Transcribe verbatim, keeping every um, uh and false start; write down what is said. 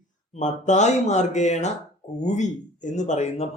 മത്തായി മാർഗേണ കൂവി എന്ന് പറയുന്ന.